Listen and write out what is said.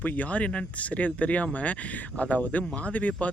யார் என்னன்னு சரியாக தெரியாமல், அதாவது மாதவியை பார்த்து.